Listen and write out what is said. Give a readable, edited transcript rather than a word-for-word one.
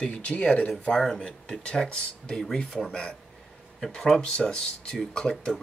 The gedit environment detects the reformat and prompts us to click the